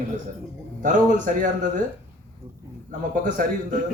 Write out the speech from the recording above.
இல்லை சார். தரவுகள் சரியாக இருந்தது, நம்ம பக்கம் சரி இருந்தது.